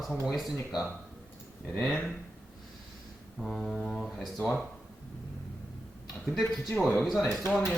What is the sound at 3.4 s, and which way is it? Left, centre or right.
Speech, centre.